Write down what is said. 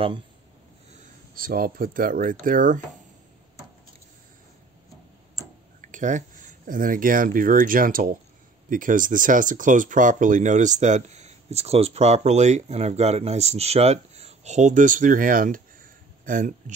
So I'll put that right there. Okay, and then again, be very gentle because this has to close properly. Notice that it's closed properly and I've got it nice and shut. Hold this with your hand and